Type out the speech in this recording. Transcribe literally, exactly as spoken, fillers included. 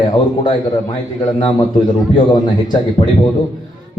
ಅವರು ಕೂಡ ಇದರ ಮಾಹಿತಿಗಳನ್ನು ಮತ್ತು ಇದರ ಉಪಯೋಗವನ್ನು ಹೆಚ್ಚಾಗಿ ಪಡಿಬಹುದು.